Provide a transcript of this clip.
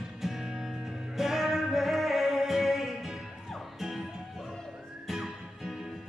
Ran away.